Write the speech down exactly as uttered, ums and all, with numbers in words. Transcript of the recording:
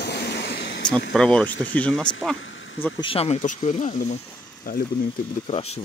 От праворуч то хижина спа за кущами і трошки видно, я думаю, далі будемо йти, буде краще.